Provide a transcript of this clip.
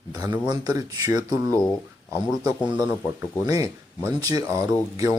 ధన్వంతరి చేతుల్లో అమృతకుండను పట్టుకొని మంచి ఆరోగ్యం.